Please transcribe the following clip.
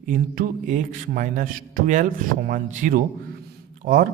Into x minus 12 সমান 0 or.